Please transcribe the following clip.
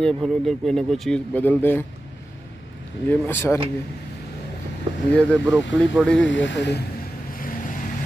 फिर उधर कोई ना कोई चीज़ बदल दें। ये मैं सारी ये तो ब्रोकली पड़ी हुई है थोड़ी।